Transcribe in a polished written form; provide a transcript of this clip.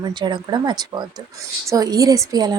చేయడం కూడా మర్చిపోవద్దు. సో ఈ రెసిపీ ఎలా